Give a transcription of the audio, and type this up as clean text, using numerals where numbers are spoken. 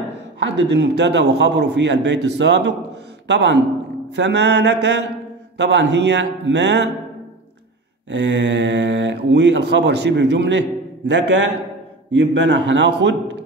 حدد المبتدأ وخبره في البيت السابق. طبعا فما لك، طبعا هي ما والخبر شبه جملة لك، يبقى أنا هناخد.